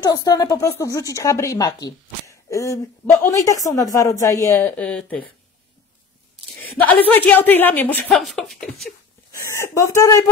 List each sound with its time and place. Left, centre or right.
0.0 s a woman's voice: centre
6.6 s a woman's voice: centre
9.5 s a woman's voice: centre